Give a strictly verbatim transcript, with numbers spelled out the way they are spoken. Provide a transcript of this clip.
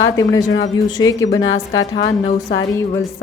તેમણે જણાવ્યું છે કે બનાસકાંઠા, નવસારી, વલસાડ.